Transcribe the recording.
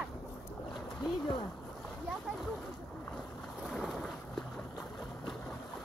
Видела? Я сойду.